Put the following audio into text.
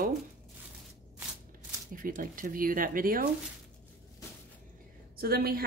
If you'd like to view that video. So then we